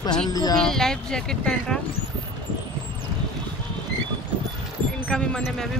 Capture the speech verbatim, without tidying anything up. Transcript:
चीकू भी life jacket पहन रहा, इनका भी मन है मैं भी।